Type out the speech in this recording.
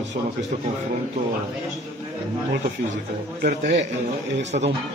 Insomma, questo confronto molto fisico. Per te è stato un